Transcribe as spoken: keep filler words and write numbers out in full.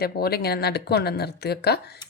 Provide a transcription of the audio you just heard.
ഇതേപോലെ ഇങ്ങനെ നടുക്ക് കൊണ്ട് നിർത്തി വെക്കുക.